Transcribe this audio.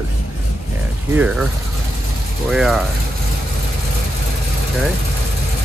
And here we are. Okay.